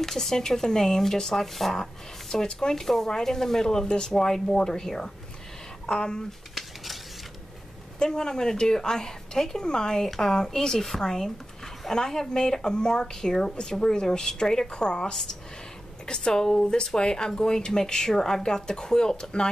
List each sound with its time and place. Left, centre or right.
0.0 s a woman's voice: centre
6.5 s a sound: centre
8.0 s a woman's voice: centre